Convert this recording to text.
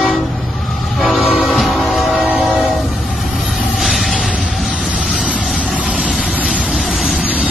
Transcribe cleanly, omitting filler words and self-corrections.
(no speech)